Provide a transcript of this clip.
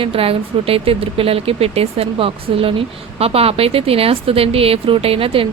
Dragon fruit అయితే ఇద్దరు పిల్లలకి పెట్టేస్తాను బాక్సుల్లోని. మా పాప అయితే తినేస్తుందండి, ఏ ఫ్రూట్ అయినా.